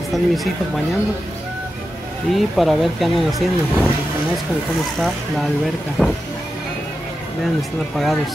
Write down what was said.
Están mis hijos bañando y para ver qué andan haciendo y conozcan cómo está la alberca. Vean, están apagados.